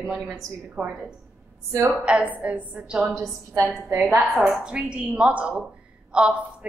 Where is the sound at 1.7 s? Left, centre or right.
Right.